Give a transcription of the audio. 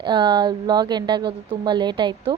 Vlog end ಆಗೋದು ತುಂಬ late ಆಯಿತು.